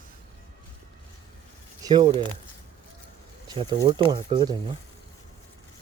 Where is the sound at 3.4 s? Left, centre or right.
Centre.